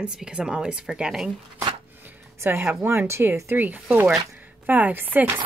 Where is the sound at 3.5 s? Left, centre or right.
Right.